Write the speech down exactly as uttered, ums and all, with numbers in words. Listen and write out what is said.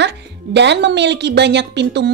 Dan memiliki banyak pintu.